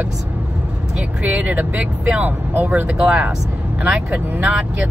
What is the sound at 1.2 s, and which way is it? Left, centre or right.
Speech, right.